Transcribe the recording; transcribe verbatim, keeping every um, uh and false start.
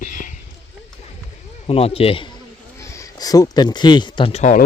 Nó chế số tiền thi tàn trò.